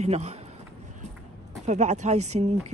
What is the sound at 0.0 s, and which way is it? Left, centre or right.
Speech, right.